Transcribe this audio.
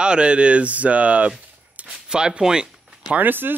It is 5-point harnesses.